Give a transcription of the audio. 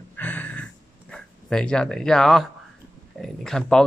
等一下，等一下啊！哎，你看包。